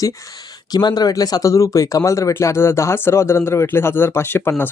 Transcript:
किमान दर भेटले 7000 रुपये, कमाल दर भेटले 8010, सर्व दर भेटले 7550.